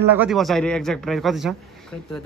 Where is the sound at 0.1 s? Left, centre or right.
Centre.